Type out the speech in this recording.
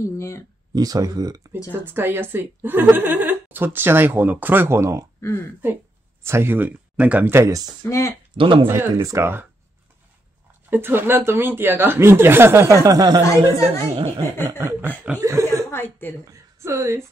いね。いい財布。めっちゃ使いやすい。そっちじゃない方の黒い方の財布、なんか見たいです。ね。どんなもんが入ってるんですか？なんとミンティアが。ミンティア。財布じゃない。ミンティアも入ってる。そうです。